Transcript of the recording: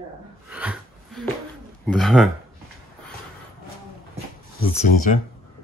Да. Зацените.